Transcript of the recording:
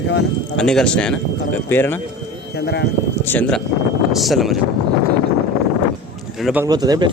అన్నీ కలిసినాయనా? ఓకే, పేరేనా? చంద్ర. చంద్ర. అస్సలు మరి రెండు పక్కలు పోతుంది ఇప్పుడు.